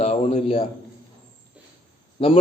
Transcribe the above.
ആവണില്ല. നമ്മൾ.